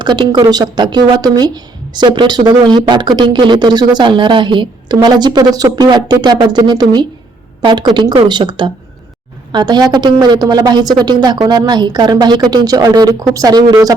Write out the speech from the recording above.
Cutting करू शकता किंवा तुम्ही सेपरेटसुद्धा दोन्ही पार्ट कटिंग केले तरीसुद्धा चालणार आहे. तुम्हाला जी पद्धत सोपी वाटते त्या पद्धतीने तुम्ही पार्ट कटिंग करू शकता. आता ह्या कटिंगमध्ये तुम्हाला बाहीचं कटिंग दाखवणार नाही, कारण बाही कटिंगचे ऑलरेडी खूप सारे व्हिडिओज.